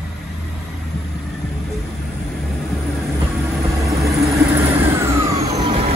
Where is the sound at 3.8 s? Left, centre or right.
Centre.